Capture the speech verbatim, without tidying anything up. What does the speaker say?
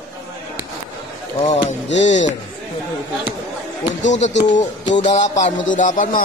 Oh, anjir. Untung tuh tuh delapan, untuk delapan mah.